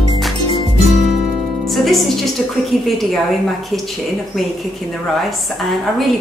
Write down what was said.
So this is just a quickie video in my kitchen of me cooking the rice, and I really